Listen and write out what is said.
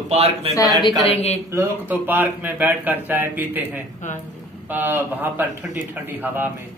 Park में सैर भी करेंगे। लोग तो पार्क में बैठकर चाय पीते हैं। हाँ जी। वहाँ पर ठंडी ठंडी हवा में।